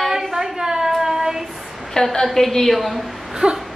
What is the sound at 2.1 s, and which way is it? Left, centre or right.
Speech, centre.